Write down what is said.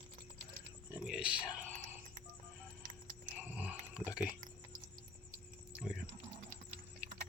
Yan guys. Laki. Ayan.